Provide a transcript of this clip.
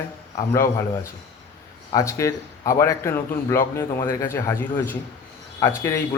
আমরাও ভালো আছি। আজকের আবার একটা নতুন ব্লগ নিয়ে তোমাদের কাছে হাজির হয়েছি। আজকের এই